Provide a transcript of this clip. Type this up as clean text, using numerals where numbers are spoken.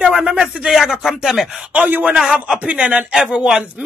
When mi message yuh, yuh a go come tell mi, oh, you wanna have opinion on everyone's.